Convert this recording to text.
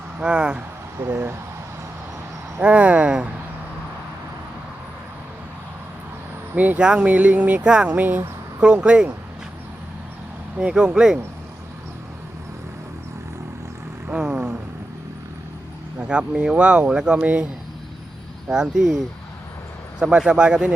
เดี๋ยว มีช้างมีลิงมีข้างมีโครงเคลง มีโครงเคลง นะครับมีว่าวแล้วก็มี สถานที่ สบายๆกันที่นี่